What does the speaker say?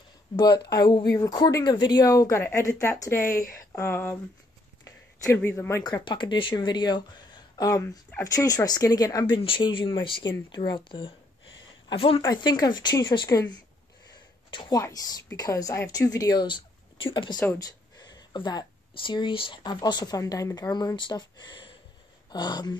But I will be recording a video. Gotta edit that today. It's gonna be the Minecraft Pocket Edition video. I've changed my skin again. I've been changing my skin throughout the... I think I've changed my skin twice because I have two videos, two episodes of that series. I've also found diamond armor and stuff.